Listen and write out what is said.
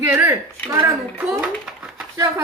개를 깔아놓고.